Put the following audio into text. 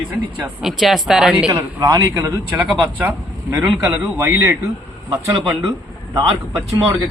ఇచ్చేస్తారు. ఇచ్చేస్తారండి. రాణి కలర్, చిలక పచ్చ, maroon colour, violet, బచ్చల పండు, డార్క్ పచ్చి మామిడికాయ.